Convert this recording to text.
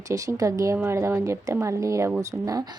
వచ్చేసి ఇంకా గేమ్ ఆడదామని చెప్తే మళ్ళీ ఇలా కూర్చున్నా.